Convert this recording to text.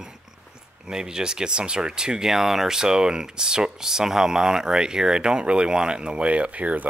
Maybe just get some sort of 2-gallon or so and somehow mount it right here. I don't really want it in the way up here though.